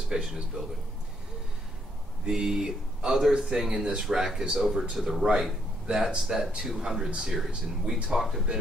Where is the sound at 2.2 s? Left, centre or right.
Centre.